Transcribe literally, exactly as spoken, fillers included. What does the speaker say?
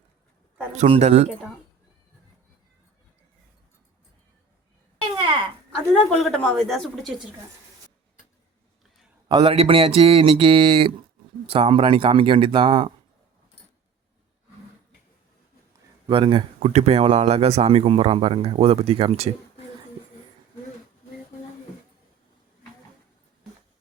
சுண்டல். கேட்டான். அதுதான் கொழுக்கட்டை மாவு, இதான் பிடிச்சி வச்சிருக்கேன். அதெல்லாம் ரெடி பண்ணியாச்சு. இன்றைக்கி சாம்பிராணி காமிக்க வேண்டியது தான். பாருங்க, குட்டி பையன் எவ்வளோ அழகாக சாமி கும்பிட்றான் பாருங்க, ஊதபத்தி காமிச்சு.